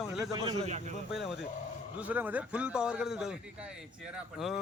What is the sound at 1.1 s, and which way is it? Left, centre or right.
Speech, centre.